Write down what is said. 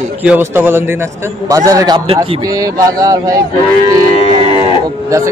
কি অবস্থা বলেন দিন আজকে বাজারের আপডেট কি? বাজার ভাই।